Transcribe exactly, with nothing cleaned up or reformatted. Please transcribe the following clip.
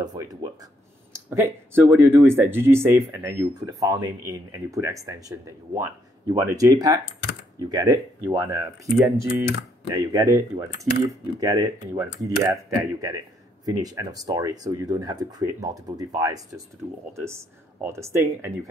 For it to work. Okay, so what you do is that G G save, and then you put the file name in and you put the extension that you want. You want a JPEG, you get it. You want a P N G, there you get it. You want a T I F F, you get it. And you want a P D F, there you get it. Finish, end of story. So you don't have to create multiple devices just to do all this, all this thing, and you can